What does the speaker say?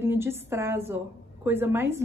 De strass, ó. Coisa mais